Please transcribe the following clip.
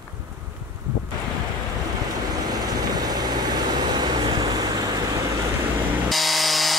(no speech)